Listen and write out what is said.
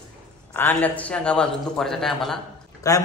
आणल्यात शेंगा भाजून दुपारच्या टायमाला. काय?